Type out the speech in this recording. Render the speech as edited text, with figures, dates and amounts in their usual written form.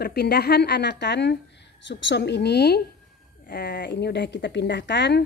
Perpindahan anakan suksom ini udah kita pindahkan.